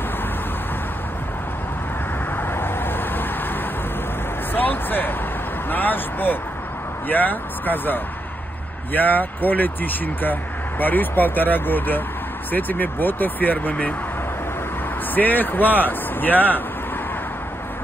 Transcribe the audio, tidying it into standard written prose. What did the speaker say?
Солнце наш Бог. Я сказал. Я, Коля Тищенко, борюсь 1,5 года с этими ботофермами. Всех вас я.